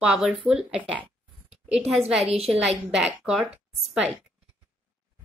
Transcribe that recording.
powerful attack. It has variation like backcourt spike.